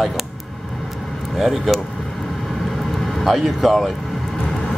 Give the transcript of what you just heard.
Like them. There you go. How you call it?